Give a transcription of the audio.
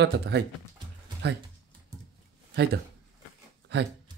Tata, hai. Hai. Hai da. Hai.